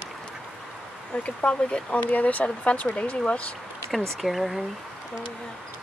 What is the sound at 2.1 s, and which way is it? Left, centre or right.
Speech, left.